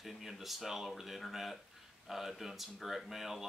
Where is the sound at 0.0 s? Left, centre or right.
Centre.